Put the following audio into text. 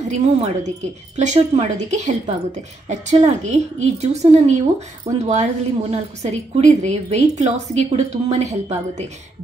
Remove ಮಾಡೋದಕ್ಕೆ, flush out ಮಾಡೋದಕ್ಕೆ help ಆಗುತ್ತೆ. ಆ್ಯಕ್ಚುಲಾಗಿ ಈ ಜ್ಯೂಸನ್ನು ನೀವು ಒಂದು ವಾರದಲ್ಲಿ 3-4 ಸರಿ ಕುಡಿದ್ರೆ ವೆಯ್ಟ್ ಲಾಸ್ಗೆ ಕೂಡ ತುಂಬಾ ಹೆಲ್ಪ್ ಆಗುತ್ತೆ.